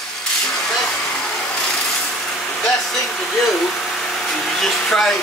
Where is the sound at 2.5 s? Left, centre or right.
Centre.